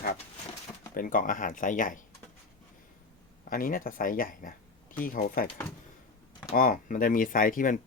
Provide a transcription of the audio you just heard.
ครับ เป็นกล่องอาหารไซส์ใหญ่ อันนี้น่าจะไซส์ใหญ่นะ ที่เขาใส่ อ๋อ มันจะมีไซส์ที่มัน